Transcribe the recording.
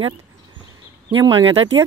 Nhất. Nhưng mà người ta tiếc.